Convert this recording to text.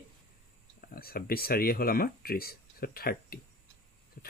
26 চাৰিয়ে হ'ল আমাৰ 30, চ' 30।